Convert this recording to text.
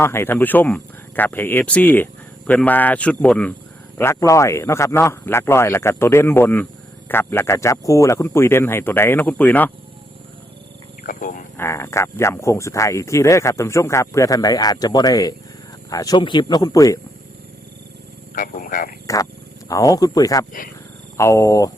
ให้ท่านผู้ชมกับให้ FC เพื่อนมาชุดบนหลักร้อยเนาะครับเนาะหลักร้อยแล้วก็ตัวเด่นบนครับแล้วก็จับคู่แล้วคุณปุ๋ยเด่นให้ตัวใดเนาะคุณปุ๋ยเนาะ ครับผม ครับย้ำโค้งสุดท้ายอีกที่เลยครับท่านผู้ชมครับเพื่อท่านใดอาจจะบ่ได้ชมคลิปเนาะคุณปุ๋ย ครับผมครับ ครับเอาคุณปุ๋ยครับ เอา